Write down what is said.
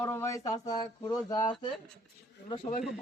বড় ভাই, চাচা, খুড়ো যা আছে, তোমরা সবাই খুব।